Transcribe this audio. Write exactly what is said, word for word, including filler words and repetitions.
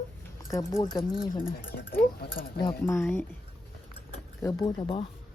เกือบบูดก็มีพุ่นน่ะ ดอกไม้ เกือบบูดแล้วบ่?